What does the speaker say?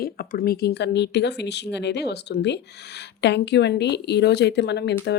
అప్పుడు మీకు ఇంకా నీట్గా ఫినిషింగ్ అనేది వస్తుంది. Thank you అండి. ఈరోజైతే మనం ఎంత.